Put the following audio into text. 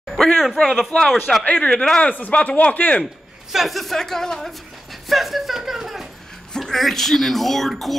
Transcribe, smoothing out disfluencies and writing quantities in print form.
We're here in front of the flower shop. Adrian Adonis is about to walk in. Fastest fat guy alive. Fastest fat guy alive. For action and hardcore.